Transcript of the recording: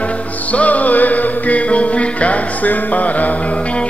Sou eu quem vou ficar separado.